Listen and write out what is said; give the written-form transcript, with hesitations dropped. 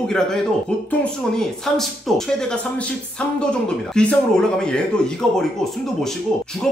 이라도 해도 보통 수온이 30도, 최대가 33도 정도입니다. 그 이상으로 올라가면 얘도 익어버리고 숨도 못 쉬고.